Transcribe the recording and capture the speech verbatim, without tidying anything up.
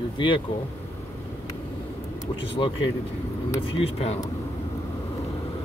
Your vehicle, which is located in the fuse panel.